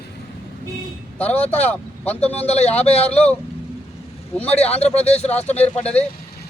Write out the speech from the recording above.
తర్వాత 1956లో ఉమ్మడి ఆంధ్రప్రదేశ్ రాష్ట్రం ఏర్పడ్డది.